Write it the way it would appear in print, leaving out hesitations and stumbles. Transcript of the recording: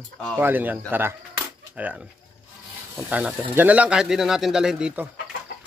Kung alin yan. Tara. Ayan. Puntahan natin. Diyan na lang kahit di na natin dalhin dito.